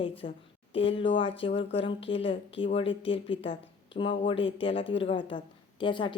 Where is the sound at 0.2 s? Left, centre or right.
Left.